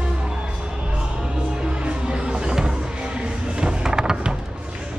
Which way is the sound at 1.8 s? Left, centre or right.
Right.